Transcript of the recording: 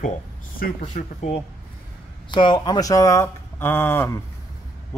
Cool. Super, super cool. So I'm gonna shut up.